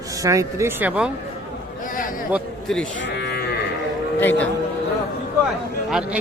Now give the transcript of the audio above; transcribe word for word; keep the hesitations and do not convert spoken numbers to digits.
সাঁত্রিশ এবং বত্রিশ এইটা। আর।